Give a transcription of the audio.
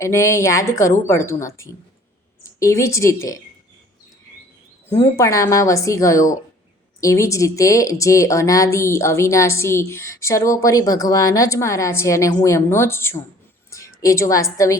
એને યાદ કરવું પડતું નથી. એવી જ રીતે હુંપણામાં વસી ગયો, એવી જ રીતે જે અનાદિ, અવિનાશી, સર્વોપરી ભગવાન જ મારા છે અને હું એમનો જ છું, એ જો વાસ્તવિક.